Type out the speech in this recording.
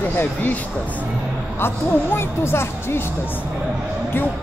E revistas, atuam muitos artistas que o